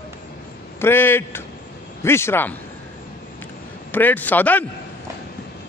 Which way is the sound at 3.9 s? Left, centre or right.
Centre.